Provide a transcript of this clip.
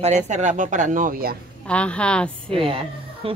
Parece ramo para novia. Ajá, sí. Vea.